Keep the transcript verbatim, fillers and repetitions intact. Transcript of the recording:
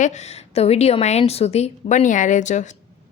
તો વિડીયોમાં એન્ડ સુધી બન્યા રહેજો.